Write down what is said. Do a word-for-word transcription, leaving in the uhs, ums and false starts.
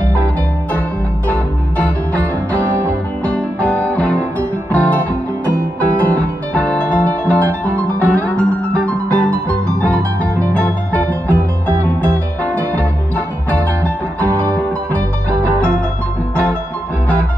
(no speech)